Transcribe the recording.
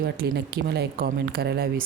वाटली नक्की मला एक कॉमेंट करायला.